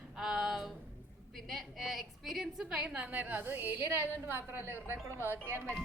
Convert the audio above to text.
പിന്നെ എക്സ്പീരിയൻസും ഭയങ്കര നന്നായിരുന്നു. അത് ഏലിയൻ ആയതുകൊണ്ട് മാത്രമല്ല, ഇവരുടെ കൂടെ വർക്ക് ചെയ്യാൻ പറ്റി.